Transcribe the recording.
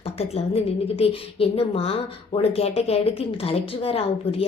பக்கத்தில் வந்து நின்றுக்கிட்டு, என்னம்மா உனக்கு கேட்ட கேடுக்கு நீ கலெக்டர் வேறு ஆக போறியா?